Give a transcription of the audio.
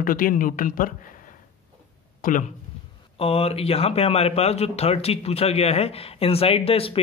होती है Newton per coulomb. और यहाँ पे हमारे पास जो थर्ड चीज़ पूछा गया है, inside the